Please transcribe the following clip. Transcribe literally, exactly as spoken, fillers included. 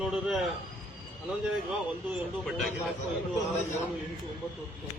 ನೋಡಿದ್ರೆ ಹನ್ನೊಂದು ಜನ ಇದ್ವಾ? ಒಂದು, ಎರಡು, ಮೂರು, ನಾಲ್ಕು, ಐದು, ಆರು, ಏಳು, ಎಂಟು, ಒಂಬತ್ತು, ಹತ್ತು.